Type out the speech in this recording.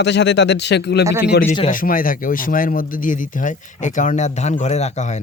সাথে সাথে তাদের সেগুলো বিক্রি করে দিতে হয়। সময় থাকে, ওই সময়ের মধ্যে দিয়ে দিতে হয়। এই কারণে আর ধান ঘরে রাখা হয় না।